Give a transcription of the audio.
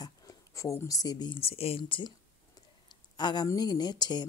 For umsebenzi and akamniki nethemba.